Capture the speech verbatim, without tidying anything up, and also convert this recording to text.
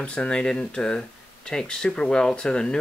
And they didn't uh, take super well to the new.